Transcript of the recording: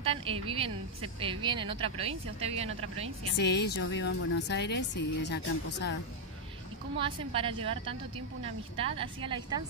Viven en otra provincia, ¿usted vive en otra provincia? Sí, yo vivo en Buenos Aires y ella acá en Posadas. ¿Y cómo hacen para llevar tanto tiempo una amistad así a la distancia?